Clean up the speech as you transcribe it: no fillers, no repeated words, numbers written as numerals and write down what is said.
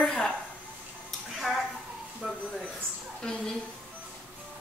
Hot. Hot, but good. Mm-hmm.